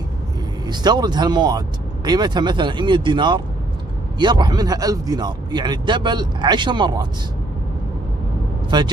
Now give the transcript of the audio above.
يستورد هالمواد قيمتها مثلا 100 دينار، يربح منها 1000 دينار، يعني الدبل 10 مرات.